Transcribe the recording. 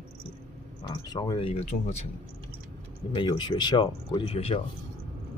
啊，双汇的一个综合城，里面有学校，国际学校。